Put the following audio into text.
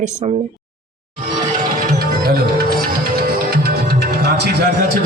সামনে। হ্যালো, কাঁচি যার কাছে।